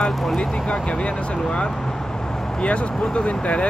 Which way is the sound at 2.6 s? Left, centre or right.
Left.